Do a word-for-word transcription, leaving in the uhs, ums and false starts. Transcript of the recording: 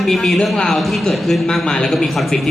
มีมีเรื่องราวที่เกิดขึ้นมากมาย แล้วก็มีconflict.